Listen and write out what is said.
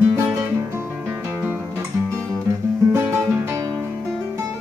(no speech)